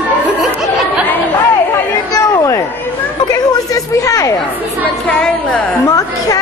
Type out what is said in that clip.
Hey, how you doing? Okay, who is this we have? This is Michaela.